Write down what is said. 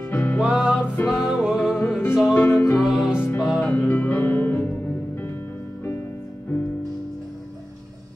Wildflowers on a cross by the road.